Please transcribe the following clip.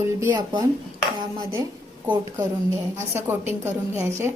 कोलबी आपण यामध्ये कोट करून घ्यायचे, असं कोटिंग करून घ्यायचे.